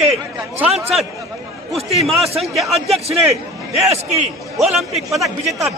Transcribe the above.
सांसद कुश्ती महासंघ के अध्यक्ष ने देश की ओलंपिक पदक विजेता।